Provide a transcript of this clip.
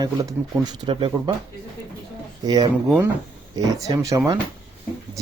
করলে তুমি কোন সূত্রটা অ্যাপ্লাই করবা? এম গুণ এইচ এম সমান।